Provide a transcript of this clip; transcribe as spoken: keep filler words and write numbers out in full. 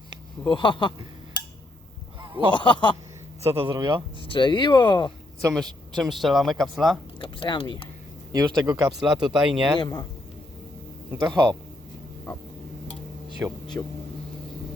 Co to zrobiło? Strzeliło! Co my, czym strzelamy kapsla? Kapslami. Już tego kapsla tutaj nie? Nie ma. No to hop. Hop. Siup. Siup.